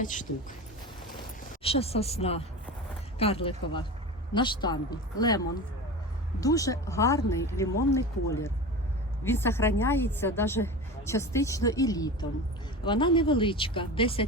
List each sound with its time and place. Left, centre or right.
0.0 s speech: left
1.6 s a woman's voice: centre
6.4 s a woman's voice: centre